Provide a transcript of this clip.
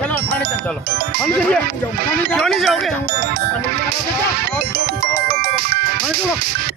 चलो थाने चलो। थाने चलिए। क्यों नहीं जाओगे? थाने चलो।